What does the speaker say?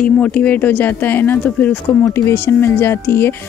Demotivate हो जाता है ना तो फिर उसको मोटिवेशन मिल जाती है।